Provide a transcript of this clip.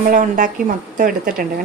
നമ്മൾ ഉണ്ടാക്കി മൊത്തം എടുത്തിട്ടുണ്ട്.